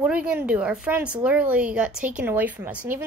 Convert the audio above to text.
What are we gonna do? Our friends literally got taken away from us, and even